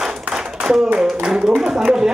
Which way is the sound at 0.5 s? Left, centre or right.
Centre.